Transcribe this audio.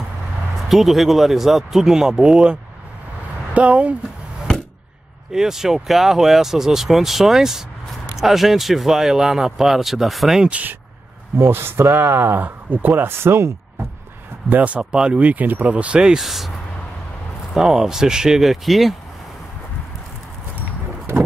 Tudo regularizado, tudo numa boa. Então, este é o carro, essas as condições. A gente vai lá na parte da frente mostrar o coração dessa Palio Weekend para vocês. Então, ó, você chega aqui.